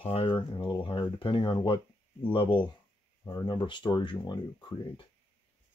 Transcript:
Higher and a little higher, depending on what level or number of stories you want to create.